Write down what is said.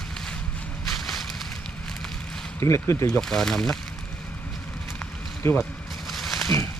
ถึงเลยขึ้นจะยกน้ำหนัก ถือว่า